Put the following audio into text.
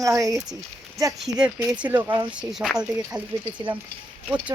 হয়ে গেছি, যা খিদে পেয়েছিল, কারণ সেই সকাল থেকে খালি পেটে ছিলাম। প্রচণ্ড।